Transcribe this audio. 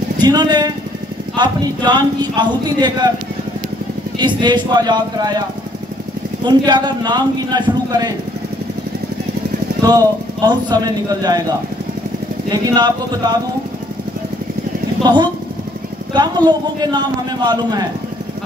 जिन्होंने अपनी जान की आहुति देकर इस देश को आजाद कराया, उनके अगर नाम गिनना शुरू करें तो बहुत समय निकल जाएगा। लेकिन आपको बता दूं कि बहुत कम लोगों के नाम हमें मालूम है।